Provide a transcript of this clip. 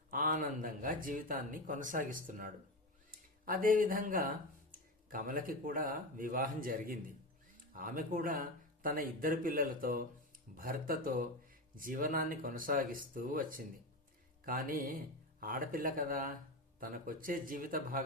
ఆనందంగా జీవితాన్ని కొనసాగిస్తున్నాడు. అదేవిధంగా కమలకి కూడా వివాహం జరిగింది. ఆమె కూడా తన ఇద్దరు పిల్లలతో, భర్తతో జీవనాన్ని కొనసాగిస్తూ వచ్చింది. కానీ ఆడపిల్ల కదా, తనకొచ్చే జీవిత భాగ.